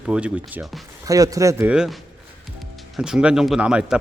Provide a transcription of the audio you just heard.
보여지고 있죠. 타이어 tread 한 중간 정도 남아있다.